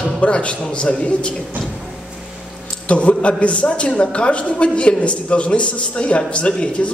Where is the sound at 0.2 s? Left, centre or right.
Left.